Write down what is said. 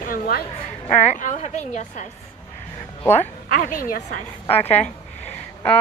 And white. Alright. I'll have it in your size. What? I have it in your size. Okay.